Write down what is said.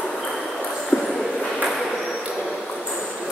(no speech)